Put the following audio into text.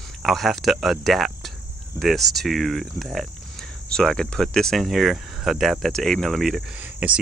I'll have to adapt this to that. So I could put this in here, adapt that to 8mm, and see.